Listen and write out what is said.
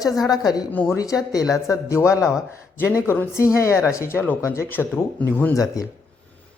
झाडाखाली मोहरीच्या तेलाचा दिवा लावा, जेणेकरून सिंह या राशीच्या लोकांचे शत्रू निघून जातील.